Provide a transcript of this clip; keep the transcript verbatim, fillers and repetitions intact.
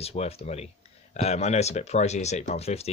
Worth the money. Um, I know it's a bit pricey, it's eight pounds fifty.